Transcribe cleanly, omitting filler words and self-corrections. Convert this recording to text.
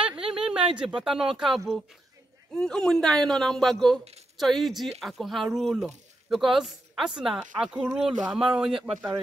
Ime anyị ji bata n'Ọka bụ ụmụnne anyị nọ na mgbago chọrọ iji akụ ha ruo ụlọ, because a sị na akụ ruo ụlọ, amara onye kpatara.